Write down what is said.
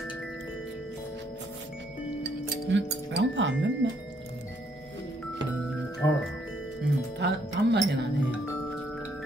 양파 안 맵네. 달아. 단맛이 나네.